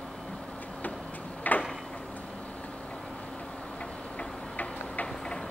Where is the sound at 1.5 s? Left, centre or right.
Left.